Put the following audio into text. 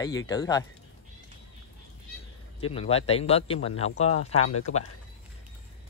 Để dự trữ thôi, chứ mình phải tiễn bớt chứ mình không có tham được các bạn.